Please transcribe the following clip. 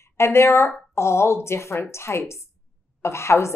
And there are all different types of houses.